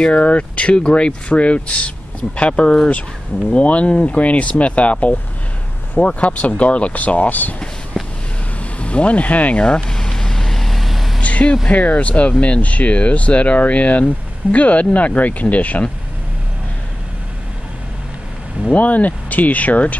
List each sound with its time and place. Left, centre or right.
0.0 s speech: left
5.9 s speech: left
8.0 s a sound: centre
8.7 s vehicle: left; by 11.1 s centre
11.1 s vehicle: left
11.7 s speech: left
18.7 s speech: left